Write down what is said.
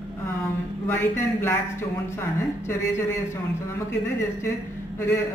White and black stones ആണ്, ചെറിയ ചെറിയ സ്റ്റോൺസ്. നമുക്കിത് ജസ്റ്റ് ഒരു